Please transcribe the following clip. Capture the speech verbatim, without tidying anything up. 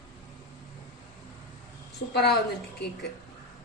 சூப்பராக வந்திருக்கு கேக்கு.